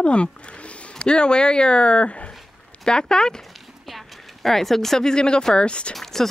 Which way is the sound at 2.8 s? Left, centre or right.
Centre.